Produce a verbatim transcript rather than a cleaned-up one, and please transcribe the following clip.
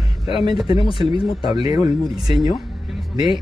Claramente tenemos el mismo tablero, el mismo diseño de